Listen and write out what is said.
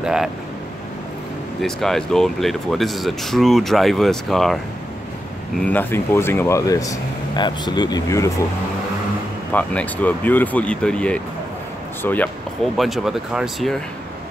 That. These guys don't play the fool. This is a true driver's car. Nothing posing about this. Absolutely beautiful. Parked next to a beautiful E38. So yep, a whole bunch of other cars here.